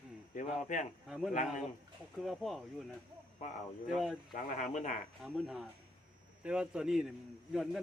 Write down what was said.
ถือว่าบ่แพง 55,000 หลังหนึ่ง คือว่าพ่อเอาอยู่นะ พอเอาอยู่ แต่ว่า หลังละ55,000 55,000แต่ว่าตอนนี้นี่ยอดเงิน